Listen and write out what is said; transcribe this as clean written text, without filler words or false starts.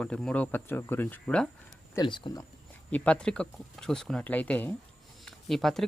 మూడవ పత్రిక గురించి కూడా తెలుసుకుందాం. ఈ పత్రికకు చూసుకున్నట్లయితే ఈ పత్రిక.